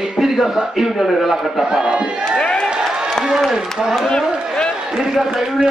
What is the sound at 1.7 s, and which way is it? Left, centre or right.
Speech, centre.